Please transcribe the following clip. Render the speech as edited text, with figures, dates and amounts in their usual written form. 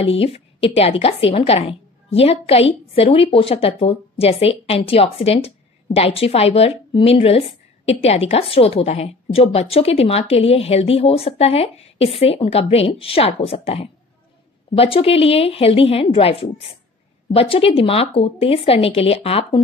Olive इत्यादि का seven कराएं। यह कई जरूरी पोषक तत्वों जैसे antioxidant, dietary fibre, minerals इत्यादि का स्रोत होता है, जो बच्चों के दिमाग के लिए हेल्दी हो सकता है। इससे उनका ब्रेन शार्प हो सकता है। बच्चों के लिए हेल्दी हैं ड्राई फ्रूट्स। बच्चों के दिमाग को तेज करने के लिए आप उन